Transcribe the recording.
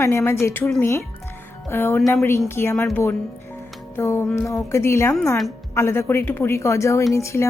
মানে আমার জেঠুর মেয়ে, ওর নাম রিঙ্কি, আমার বোন। তো ওকে দিলাম। আর আলাদা করে একটু পুরি গজাও এনেছিলাম।